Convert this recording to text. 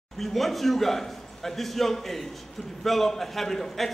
We want you guys at this young age to develop a habit of